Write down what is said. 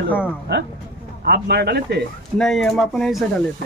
हाँ। आप मार डाले थे? नहीं, हम अपने ही से डाले थे।